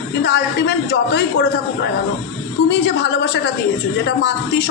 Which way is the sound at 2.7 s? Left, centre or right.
Left.